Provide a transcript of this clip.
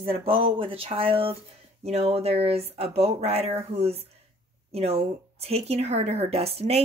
In a boat with a child. You know, there's a boat rider who's, you know, taking her to her destination.